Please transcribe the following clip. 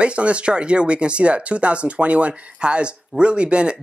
Based on this chart here, we can see that 2021 has really been